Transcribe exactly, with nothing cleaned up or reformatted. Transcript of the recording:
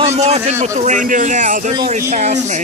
I'm walking with the reindeer now. They've already passed me.